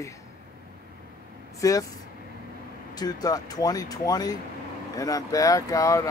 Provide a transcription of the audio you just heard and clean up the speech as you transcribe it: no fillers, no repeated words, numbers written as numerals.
5th, 2020, and I'm back out.